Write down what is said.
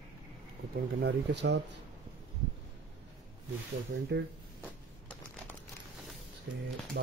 Open किनारी के साथ, डिजिटल प्रिंटेड। इसके।